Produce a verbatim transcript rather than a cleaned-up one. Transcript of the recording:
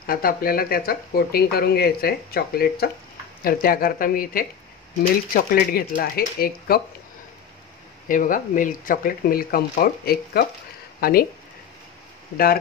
आता आपल्याला त्याचं कोटिंग करून घ्यायचं आहे चॉकलेटचं. तर त्याकरता मी इथे मिल्क चॉकलेट घेतलं आहे एक कप. हे बघा, milk chocolate milk compound एक कप आणि डार्क.